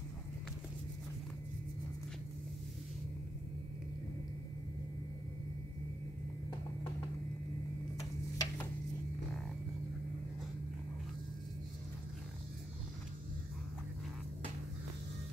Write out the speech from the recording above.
(no speech)